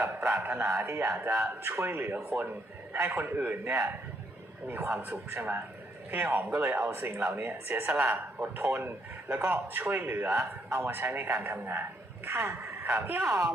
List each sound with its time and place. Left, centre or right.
0.3 s a man's voice: right
5.0 s a man's voice: right
7.7 s a man's voice: right
9.3 s a man's voice: right
10.2 s a man's voice: right